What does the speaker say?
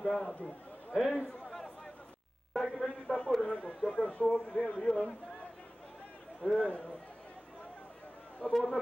Gado, hein? É que vem de Itaporanga, porque a pessoa que vem ali, ó. É. Tá bom, tá.